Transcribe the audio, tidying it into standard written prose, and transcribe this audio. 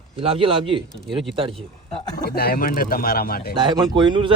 એ લાવજે લાવજે, એનો જીતાડશે. એ ડાયમંડ તમારા માટે. ડાયમંડ કોઈનું છે.